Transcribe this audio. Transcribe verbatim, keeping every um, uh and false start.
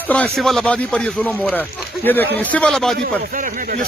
तरह सिविल आबादी पर ये जुल्म हो रहा है। ये देखें, सिविल आबादी पर ये।